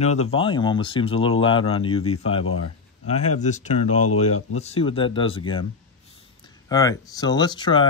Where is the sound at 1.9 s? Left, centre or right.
Left.